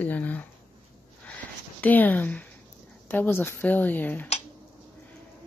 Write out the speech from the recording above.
Damn, that was a failure.